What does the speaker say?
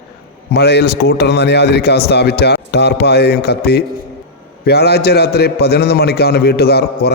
മഴയിൽ സ്കൂട്ടർ നനയാതിരിക്കാൻ സ്ഥാപിച്ച ടാർപ്പായയും കത്തി. വ്യാഴാഴ്ച രാത്രി 11 മണിക്കാണ് വീട്ടുകാർ.